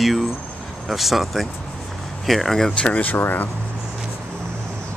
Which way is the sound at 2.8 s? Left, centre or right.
Left.